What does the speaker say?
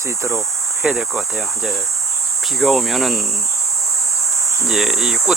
수 있도록 해야 될 것 같아요. 이제 비가 오면은 이제 이 꽃.